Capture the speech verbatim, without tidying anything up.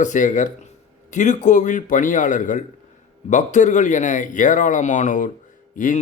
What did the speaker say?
சேகர், திருக்கோவில் பணியாளர்கள், பக்தர்கள் என ஏராளமானோர். இந்த.